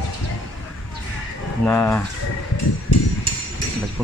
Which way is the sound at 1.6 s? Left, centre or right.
Centre.